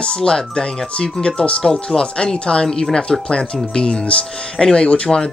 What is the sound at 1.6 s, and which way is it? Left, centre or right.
Speech, left.